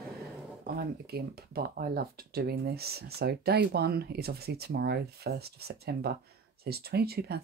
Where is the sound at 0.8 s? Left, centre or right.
Right.